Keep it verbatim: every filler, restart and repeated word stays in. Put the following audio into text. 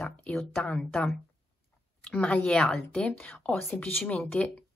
E ottanta maglie alte, ho semplicemente